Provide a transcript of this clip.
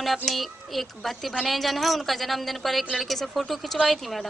अपनी एक भनेजन है, उनका जन्मदिन पर एक लड़के से फोटो खिंचवाई थी मैडम।